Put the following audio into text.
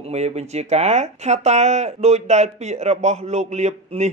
មេបញ្ជាការថាតើដោយដែលពាក្យរបស់លោកលៀបនេះ។